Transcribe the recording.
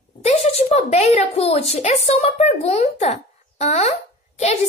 Deixa de bobeira, Cut. É só uma pergunta. Hã? Quer